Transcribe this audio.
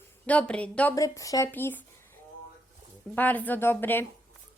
Dobry, dobry przepis. Bardzo dobry.